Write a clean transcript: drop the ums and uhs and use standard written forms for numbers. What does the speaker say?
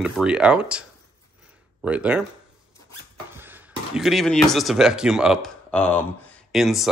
Debris out right there. You could even use this to vacuum up inside.